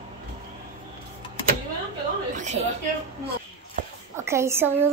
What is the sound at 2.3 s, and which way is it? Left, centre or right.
Speech, right.